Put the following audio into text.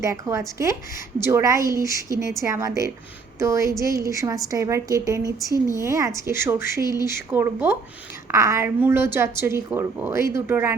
দেখো আজকে জোড়া ইলিশ কিনেছে আমাদের। তো এই যে ইলিশ মাছটা এবার কেটে নিচ্ছি, নিয়ে আজকে সর্ষে ইলিশ করব আর মূলো চচ্চড়ি করব, এই দুটো।